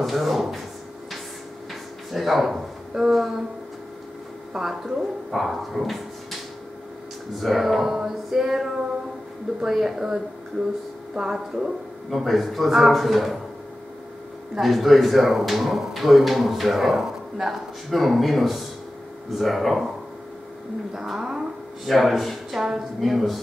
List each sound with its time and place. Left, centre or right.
0.0 s a sound: centre
1.7 s a sound: centre
4.6 s speech: centre
7.3 s speech: centre
12.1 s speech: centre
14.6 s speech: centre
20.9 s speech: centre